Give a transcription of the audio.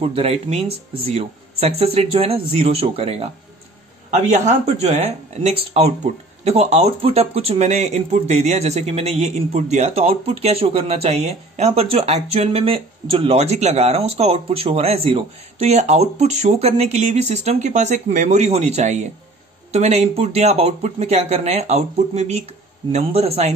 The right means 0, success rate जो है ना 0 शो करेगा। अब यहाँ पर जो है नेक्स्ट आउटपुट, देखो आउटपुट अब कुछ मैंने इनपुट दे दिया, जैसे कि मैंने ये इनपुट दिया तो आउटपुट क्या शो करना चाहिए, यहाँ पर जो एक्चुअल में मैं जो लॉजिक लगा रहा हूँ उसका आउटपुट शो हो रहा है 0। तो ये आउटपुट शो करने के लिए भी सिस्टम के पास एक मेमोरी होनी चाहिए। तो मैंने इनपुट दिया, अब आउटपुट में क्या करना है, आउटपुट में भी एक नंबर असाइन।